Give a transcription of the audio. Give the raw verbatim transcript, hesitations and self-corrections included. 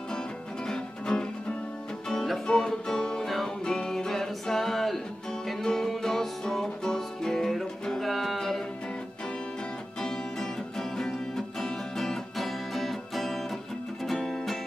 La fortuna universal en unos ojos quiero jugar.